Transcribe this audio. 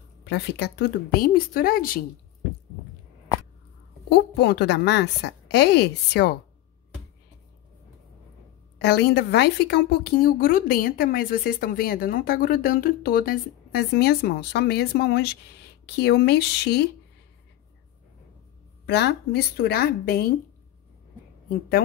Pra ficar tudo bem misturadinho. O ponto da massa é esse, ó. Ela ainda vai ficar um pouquinho grudenta, mas vocês estão vendo? Não tá grudando todas nas minhas mãos, só mesmo onde que eu mexi pra misturar bem. Então,